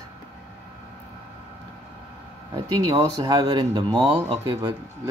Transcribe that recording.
I think you also have it in the mall. Okay, but